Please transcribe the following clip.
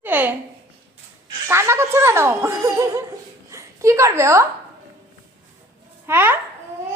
কান্না করছো কেন? কি করবে ও? হ্যাঁ।